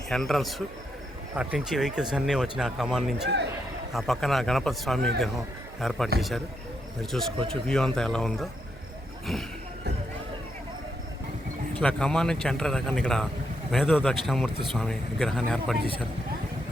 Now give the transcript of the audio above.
Entrance. అటు నుంచి vehicles అన్నీ వచ్చిన ఆ కమాన్ నుంచి. ఆ పక్కన గణపతి స్వామి విగ్రహం ఏర్పాటు చేశారు. మీరు చూసుకోవచ్చు వ్యూ అంతా ఎలా ఉందో. ఇట్లా కమాన్ నుంచి ఎంటర్ రకాన్ని ఇక్కడ మేధో దక్షిణామూర్తి స్వామి విగ్రహాన్ని ఏర్పాటు చేశారు.